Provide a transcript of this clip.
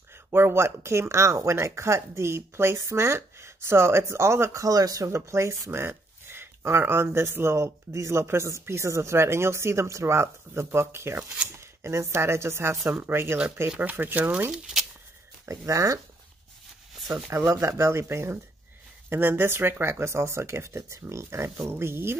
were what came out when I cut the placemat. So it's all the colors from the placemat are on these little pieces of thread, and you'll see them throughout the book here. And inside I just have some regular paper for journaling, like that. So I love that belly band. And then this rickrack was also gifted to me, I believe.